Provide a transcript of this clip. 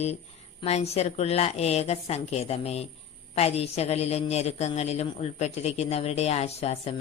മനുഷ്യർക്കുള്ള ഏക സങ്കേതമേ, പരീക്ഷകളിലും ഞെരുക്കങ്ങളിലും ഉൾപ്പെട്ടിരിക്കുന്നവരുടെ ആശ്വാസമേ.